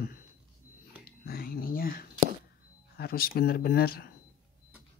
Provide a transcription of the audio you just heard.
Nah, ininya harus benar-benar.